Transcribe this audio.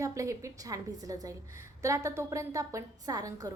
आपलं हे पीठ छान भिजलं जाईल. तर आता तोपर्यंत आपण सारण करू.